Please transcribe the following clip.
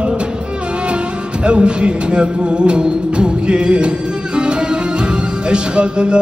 Ew jî nebû bûkê eşqa dila.